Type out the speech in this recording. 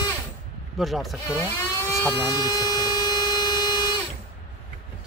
برجع بسكرهم، بسحب لعندي بتسكرهم.